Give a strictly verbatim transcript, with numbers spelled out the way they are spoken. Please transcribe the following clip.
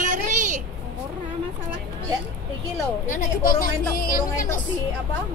Iri. Ora masalah. Ya, iki lho, iki urung entuk urung entuk di apa?